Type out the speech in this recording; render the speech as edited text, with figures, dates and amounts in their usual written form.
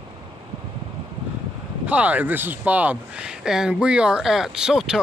Hi, this is Bob, and we are at Soto